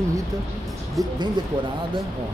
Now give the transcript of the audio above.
Bonita, bem decorada, ó.